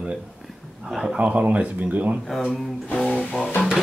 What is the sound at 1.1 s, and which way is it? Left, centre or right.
Speech, right.